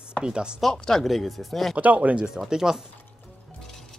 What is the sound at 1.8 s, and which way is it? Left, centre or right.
Speech, right.